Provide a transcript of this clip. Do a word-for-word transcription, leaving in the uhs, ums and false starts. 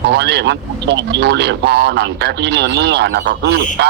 เพราะว่าเลขมันอยู่เลขพอนั่นแต่ที่เนื้อเนื้อน่ะก็คือ